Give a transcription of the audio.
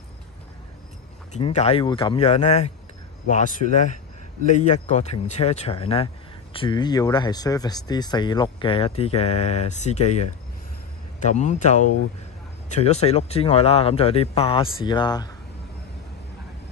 點解會咁樣呢？話說咧，呢一個停車場呢，主要咧係 service 啲四轆嘅一啲嘅司機嘅。咁就除咗四轆之外啦，咁就有啲巴士啦。